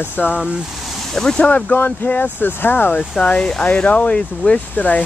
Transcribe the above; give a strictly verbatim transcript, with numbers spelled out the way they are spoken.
Um, every time I've gone past this house, I, I had always wished that I